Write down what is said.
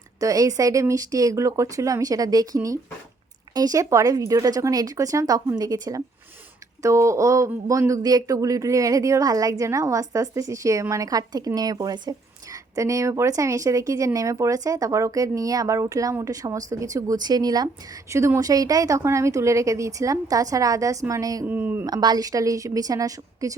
তো এই সাইডে মিষ্টি এগুলো করছিলো, আমি সেটা দেখিনি। এসে পরে ভিডিওটা যখন এডিট করছিলাম তখন দেখেছিলাম। তো ও বন্দুক দিয়ে একটু গুলি টুলি মেরে দিয়ে ওর ভালো লাগছে না, ও আস্তে আস্তে সে মানে খাট থেকে নেমে পড়েছে। তো নেমে পড়েছে, আমি এসে দেখি যে নেমে পড়েছে। তারপর ওকে নিয়ে আবার উঠলাম, উঠে সমস্ত কিছু গুছিয়ে নিলাম। শুধু মশারিটাই তখন আমি তুলে রেখে দিয়েছিলাম, তাছাড়া আদার্স মানে বালিশ টালিশ বিছানা সব কিছু।